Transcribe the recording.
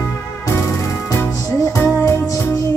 是爱情。